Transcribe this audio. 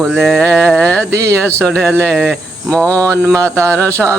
খুলে দিয়েছ ঢেলে মন মাতার সব।